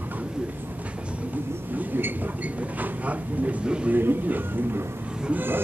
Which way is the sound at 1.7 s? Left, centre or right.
Right.